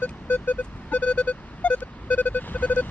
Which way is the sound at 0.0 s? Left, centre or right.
Left.